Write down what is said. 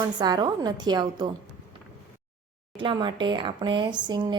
પણ સારો નથી આવતો. એટલા માટે આપણે સિંગને.